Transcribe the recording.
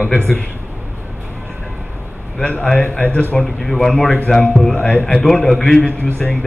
On this issue. Well, I just want to give you one more example. I don't agree with you saying